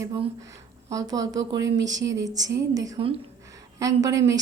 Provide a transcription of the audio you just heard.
এবং অল্প অল্প করে মিশিয়ে দিচ্ছি। দেখুন, একবারে।